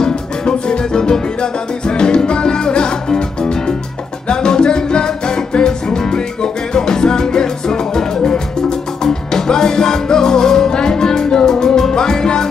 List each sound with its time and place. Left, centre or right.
0.0 s music: left